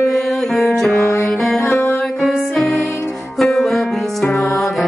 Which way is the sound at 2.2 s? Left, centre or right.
Centre.